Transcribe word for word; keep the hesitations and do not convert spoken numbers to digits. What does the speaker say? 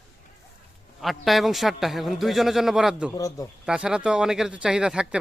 আটটা এবং সাতটা এখন দুইজনের জন্য বরাদ্দ। বরাদ্দ। তাছাড়া তো অনেকের তো চাহিদা থাকতে।